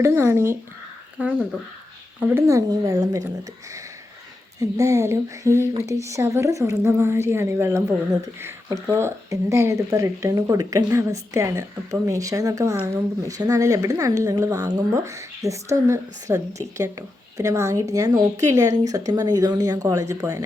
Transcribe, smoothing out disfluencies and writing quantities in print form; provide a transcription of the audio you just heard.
അവിടെ നിന്നാണ് ഈ കാണുന്നുണ്ടോ, അവിടെ നിന്നാണ് ഈ വെള്ളം വരുന്നത്. എന്തായാലും ഈ മറ്റേ ഷവറ് തുറന്ന മാതിരിയാണ് ഈ വെള്ളം പോകുന്നത്. അപ്പോൾ എന്തായാലും ഇതിപ്പോൾ റിട്ടേൺ കൊടുക്കേണ്ട അവസ്ഥയാണ്. അപ്പോൾ മീഷോന്നൊക്കെ വാങ്ങുമ്പോൾ, മീഷോന്നാണെങ്കിലും എവിടെ നിന്നാണെങ്കിലും നിങ്ങൾ വാങ്ങുമ്പോൾ ജസ്റ്റ് ഒന്ന് ശ്രദ്ധിക്കുക കേട്ടോ. പിന്നെ വാങ്ങിയിട്ട് ഞാൻ നോക്കിയില്ലായിരുന്നെങ്കിൽ സത്യം പറഞ്ഞാൽ ഇതുകൊണ്ട് ഞാൻ കോളേജിൽ പോയേനെ.